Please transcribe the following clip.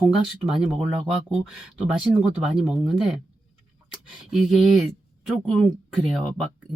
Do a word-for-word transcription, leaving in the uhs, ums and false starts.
건강식도 많이 먹으려고 하고 또 맛있는 것도 많이 먹는데 이게 조금 그래요. 막.